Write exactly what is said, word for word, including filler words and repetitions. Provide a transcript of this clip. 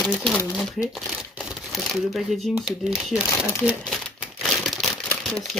Réussir à vous montrer parce que le packaging se déchire assez facilement.